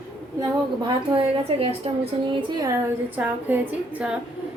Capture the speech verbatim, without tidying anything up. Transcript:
দেখো ভাত হয়ে গেছে, গ্যাসটা মুছে নিয়েছি, আর ওই যে চা খেয়েছি, চা।